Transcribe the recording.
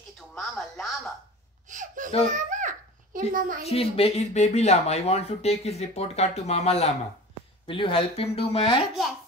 It to Mama Llama. So, Mama. He's baby llama. He wants to take his report card to Mama Llama. Will you help him do math? Yes.